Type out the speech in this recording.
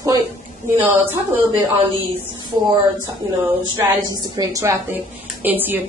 Talk a little bit on these four, strategies to create traffic into your